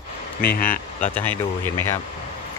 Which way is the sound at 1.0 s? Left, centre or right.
Centre.